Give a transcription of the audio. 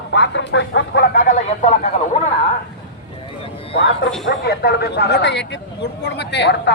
Bathroom ಹೋಗಿ ಕೂತ್ಕೊಳಕ್ಕಾಗಲ್ಲ, ಎದ್ದೊಳಕ್ಕಾಗಲ್ಲ. ಊರಣ bathroom ಕೂತಿ ಎದ್ದೊಳ್ಬೇಕಾಗಲ್ಲ. ದುಡ್ಡು ಕೊಡು ಮತ್ತೆ. ಹೊಡ್ತಾ.